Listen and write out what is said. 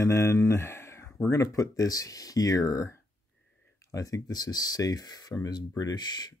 And then we're going to put this here. I think this is safe from his British